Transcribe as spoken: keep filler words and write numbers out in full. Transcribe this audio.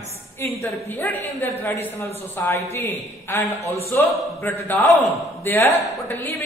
Interfered in their traditional society and also brought down their what living.